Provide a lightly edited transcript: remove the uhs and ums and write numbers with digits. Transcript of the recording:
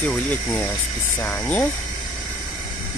Летнее расписание.